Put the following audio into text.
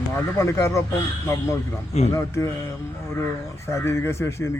നാല് പണിക്കാരുടെ ഒപ്പം നടന്നു നോക്കണം. അതിനെ പറ്റി ഒരു ശാരീരിക ശേഷി.